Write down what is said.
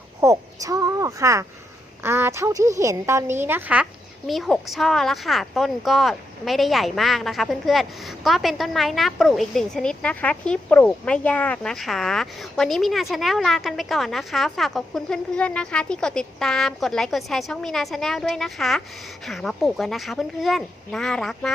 6 ช่อค่ะ เท่าที่เห็นตอนนี้นะคะ มี 6 ช่อแล้วค่ะ ต้นก็ไม่ได้ใหญ่มากนะคะ เพื่อนๆ ก็เป็นต้นไม้น่าปลูกอีกหนึ่งชนิดนะคะ ที่ปลูกไม่ยากนะคะ วันนี้มีนาชาแนลลากันไปก่อนนะคะ ฝากขอบคุณเพื่อนๆนะคะ ที่กดติดตามกดไลค์กดแชร์ช่องมีนาชาแนลด้วยนะคะ หามาปลูกกันนะคะเพื่อนๆ น่ารักมาก